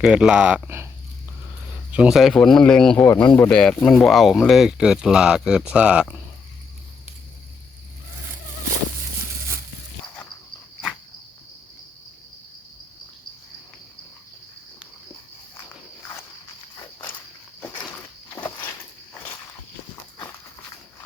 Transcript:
เกิดหล้า สงสัยฝนมันเร่งโพด มันบ่แดด มันบ่เอา มันเลยเกิดหล้าเกิดซ้า